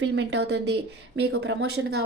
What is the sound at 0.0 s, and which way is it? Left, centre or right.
Speech, right.